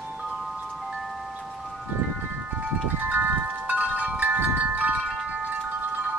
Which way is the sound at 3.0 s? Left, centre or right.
Right.